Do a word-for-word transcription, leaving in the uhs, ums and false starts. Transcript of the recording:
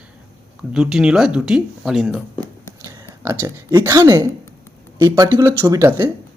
দুটি নিলয়, দুটি অলিন্দ। আচ্ছা, এখানে এই পার্টিকুলার ছবিটাতে।